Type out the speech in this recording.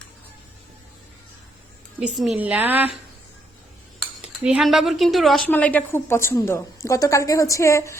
বিসমিল্লাহ। রিহান বাবুর কিন্তু রসমালাইটা খুব পছন্দ। গতকালকে হচ্ছে